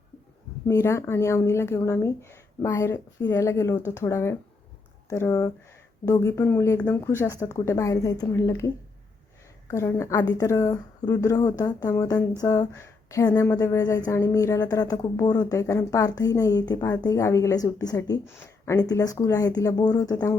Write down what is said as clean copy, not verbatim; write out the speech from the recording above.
मीरा आणि अवनीला घेऊन आम्ही बाहेर फिरायला गेलो होतो थोडा वेळ. तर दोघी पण मुली एकदम खुश असतात कुठे बाहेर जायचं म्हणलं की, कारण आधी तर रुद्र होता, त्यामुळे त्यांचं खेळण्यामध्ये वेळ जायचा आणि मीराला तर आता खूप बोर होतं आहे, कारण पार्थही नाही आहे, ते पार्थही गावी गेलं आहे सुट्टीसाठी आणि तिला स्कूल आहे, तिला बोर होतं, त्यामुळे.